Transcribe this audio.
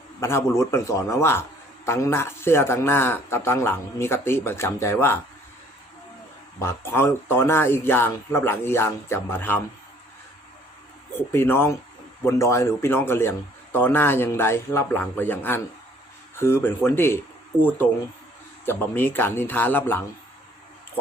บรรพบุรุษเปิ้นสอนมาว่า ตังหน้า เสื้อตังหน้ากับตังหลัง มีคติประจ๋ำใจ๋ว่า บ่าเขาต่อหน้าอีกอย่าง ลับหลังอีกอย่าง จะบ่ทำ ปี้น้องบนดอยหรือปี้น้องกะเหรี่ยง ต่อหน้าอย่างใด ลับหลังก็อย่างอั้น คือเป๋นคนตี้อู้ตรง จะบ่มีก๋านนินทาลับหลัง คว